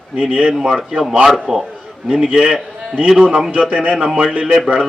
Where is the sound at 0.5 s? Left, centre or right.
Centre.